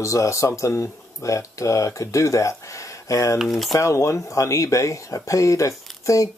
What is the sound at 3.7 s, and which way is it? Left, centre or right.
Speech, left.